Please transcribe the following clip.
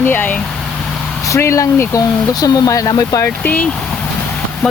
Ni ay free lang ni kung gusto mo na may party.